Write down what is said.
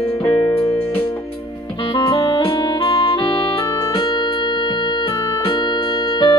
(no speech)